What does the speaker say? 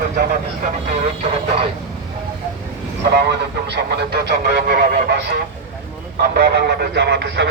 জামাত ইসলামীতে ঐক্যবদ্ধ হয়। সালাম আলাইকুম সম্মানিত চন্দ্রগঞ্জ বাজারবাসী, আমরা বাংলাদেশ জামায়াতে ইসলামী।